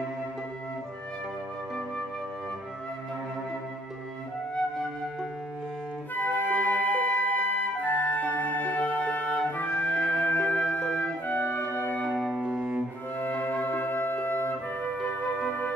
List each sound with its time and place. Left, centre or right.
6.1 s flute: left
9.9 s music: centre
10.2 s music: left
12.4 s cello: right
13.2 s music: left
15.0 s music: left